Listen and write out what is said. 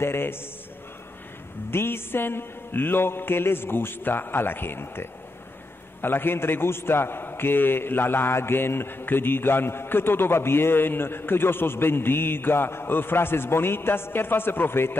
Interés. Dicen lo que les gusta a la gente. A la gente le gusta que la halaguen, que digan que todo va bien, que Dios os bendiga, frases bonitas, y el falso profeta.